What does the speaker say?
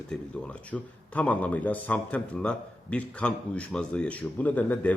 Belirtebildi Onuachu. Tam anlamıyla Southampton'la bir kan uyuşmazlığı yaşıyor. Bu nedenle devre